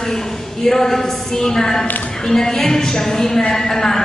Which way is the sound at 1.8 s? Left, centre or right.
Left.